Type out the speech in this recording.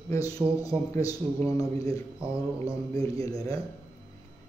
Ve soğuk kompres uygulanabilir ağrı olan bölgelere.